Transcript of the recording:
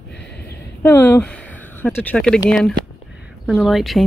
I don't know. I'll have to check it again when the light changes.